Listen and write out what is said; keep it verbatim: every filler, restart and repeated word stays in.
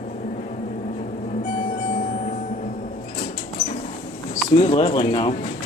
Smooth leveling though.